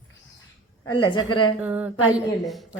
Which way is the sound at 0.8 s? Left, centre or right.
Centre.